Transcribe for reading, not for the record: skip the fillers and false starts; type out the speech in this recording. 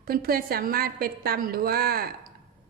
เพื่อนๆสามารถไปตำหรือว่า